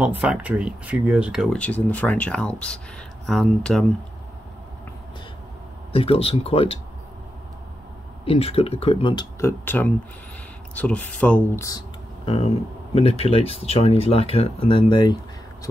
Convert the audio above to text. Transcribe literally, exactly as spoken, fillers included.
Factory a few years ago, which is in the French Alps, and um, they've got some quite intricate equipment that um, sort of folds, um, manipulates the Chinese lacquer, and then they